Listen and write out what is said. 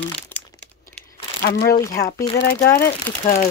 I'm really happy that I got it because